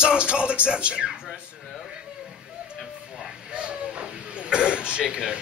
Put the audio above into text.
Song's called Exemption. Press it out and flop. Shake it out.